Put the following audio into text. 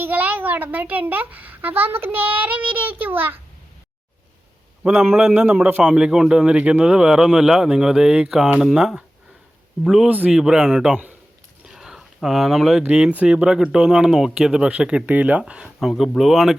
കൊണ്ടുവന്നിട്ടുണ്ട്. അപ്പോൾ നമുക്ക് നേരെ വീഡിയോയ്ക്ക് പോവാം. അപ്പോൾ നമ്മളിന്ന് നമ്മുടെ ഫാമിലിക്ക് കൊണ്ടുവന്നിരിക്കുന്നത് വേറെ ഒന്നുമില്ല, നിങ്ങളിതേ ഈ കാണുന്ന ബ്ലൂ സീബ്രയാണ് കേട്ടോ. നമ്മൾ ഗ്രീൻ സീബ്ര കിട്ടുമെന്നാണ് നോക്കിയത്, പക്ഷേ കിട്ടിയില്ല. നമുക്ക് ബ്ലൂ ആണ്.